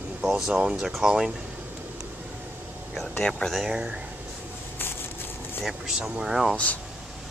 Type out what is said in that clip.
Both zones are calling. Got a damper there, a damper somewhere else.